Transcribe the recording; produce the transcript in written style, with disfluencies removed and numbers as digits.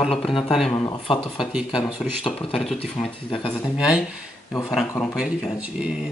Farlo per Natale, ma ho fatto fatica, non sono riuscito a portare tutti i fumetti da casa dei miei. Devo fare ancora un paio di viaggi.